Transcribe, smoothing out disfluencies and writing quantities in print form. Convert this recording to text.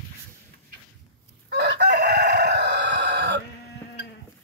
(no speech)